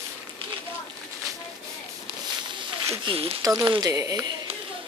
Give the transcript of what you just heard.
여기 있다는데.